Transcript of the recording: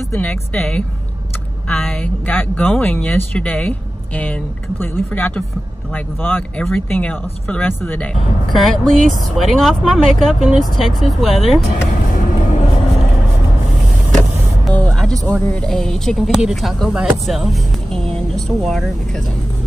The next day, I got going yesterday and completely forgot to like vlog everything else for the rest of the day. Currently sweating off my makeup in this Texas weather. So I just ordered a chicken fajita taco by itself and just a water because I'm